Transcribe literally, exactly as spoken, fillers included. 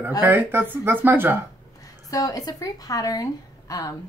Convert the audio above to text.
Okay, that's that's my job. So it's a free pattern. Um,